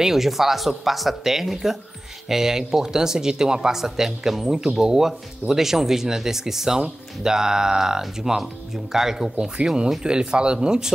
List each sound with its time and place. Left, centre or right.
0.0 s speech: centre
10.0 s speech: right